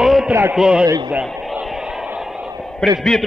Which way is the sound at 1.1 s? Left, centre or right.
Right.